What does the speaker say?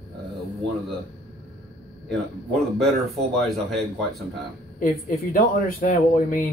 One of the better full bodies I've had in quite some time. If you don't understand what we mean